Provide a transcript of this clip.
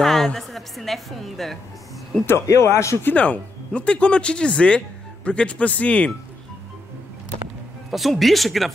Nada, essa piscina é funda. Então, eu acho que não. Não tem como eu te dizer, porque, tipo assim, passou um bicho aqui na...